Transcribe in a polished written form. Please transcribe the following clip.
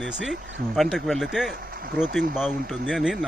అనేసి పంటకు వెళితే గ్రోతింగ్ బాగుంటుంది అని.